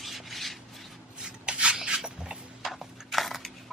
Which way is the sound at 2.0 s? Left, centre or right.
Centre.